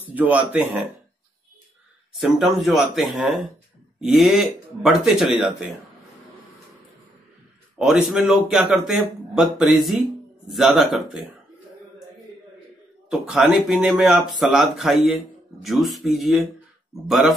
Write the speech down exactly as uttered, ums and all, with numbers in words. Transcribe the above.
जो आते हैं, सिम्टम्स जो आते हैं, ये बढ़ते चले जाते हैं और इसमें लोग क्या करते हैं, बदपरहेजी ज्यादा करते हैं। तो खाने पीने में आप सलाद खाइए, जूस पीजिए, बर्फ।